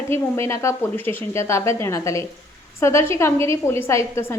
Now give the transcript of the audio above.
मुंबई नाका पोलीस स्टेशनच्या ताब्यात देण्यात आले. सदरची कामगिरी पोलीस आयुक्त.